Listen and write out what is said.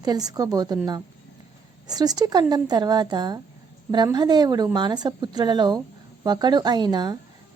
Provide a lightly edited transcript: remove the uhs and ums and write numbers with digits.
తెలుసుకోబోతున్నాం. సృష్టిఖండం తర్వాత బ్రహ్మదేవుడు మానసపుత్రులలో ఒకడు అయిన